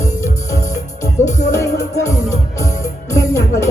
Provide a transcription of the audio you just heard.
สุขอยู่ในเมืองคนแม่นหยังละจ